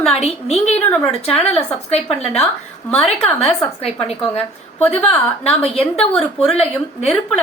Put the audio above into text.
முன்னாடி நீங்க இன்னும் நம்மளோட சேனலை சப்ஸ்கிரைப் பண்ணலன்னா மறக்காம சப்ஸ்கிரைப் பண்ணிக்கோங்க. பொதுவா நாம எந்த ஒரு பொருளையும் நெருப்புல